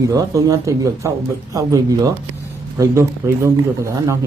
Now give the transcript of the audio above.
ပြီးတော့3ညထိပ်ပြီးတော့6 6ပိတ်ပြီးတော့ break 3 break 3ပြီးတော့တခါနောက်